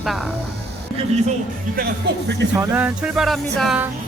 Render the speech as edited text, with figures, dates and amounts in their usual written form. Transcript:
그 미소 이따가 꼭 뵙겠습니다. 저는 출발합니다.